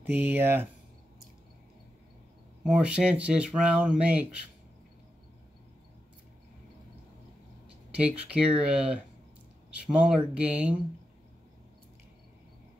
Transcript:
The more sense this round makes. Takes care of smaller game.